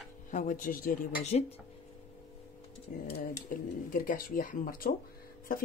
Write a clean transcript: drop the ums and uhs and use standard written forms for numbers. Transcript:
ها هو الدجاج ديالي واجد، الكركاع شوية حمرته. صافي.